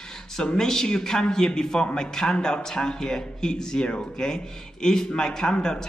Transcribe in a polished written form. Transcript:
So make sure you come here before my countdown time here hit 0, okay? If my countdown